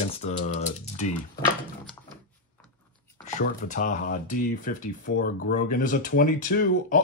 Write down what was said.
Against a D. Short Vataha, D, 54. Grogan is a 22.